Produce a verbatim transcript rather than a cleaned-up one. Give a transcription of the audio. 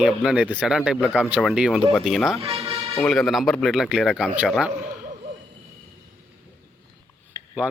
அப்படின்னா நேற்று செடான் டைப்பில் காமிச்ச வண்டியும் வந்து பார்த்தீங்கன்னா உங்களுக்கு அந்த நம்பர் பிளேட்லாம் கிளியராக காமிச்சிட்றேன். வாங்க.